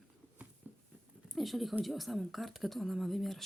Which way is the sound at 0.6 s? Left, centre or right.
Right.